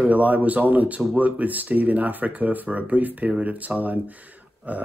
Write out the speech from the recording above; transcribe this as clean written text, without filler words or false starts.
I was honoured to work with Steve in Africa for a brief period of time.